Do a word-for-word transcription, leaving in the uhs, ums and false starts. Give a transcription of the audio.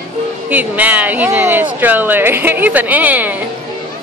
He's mad. He's in his stroller. He's like, eh.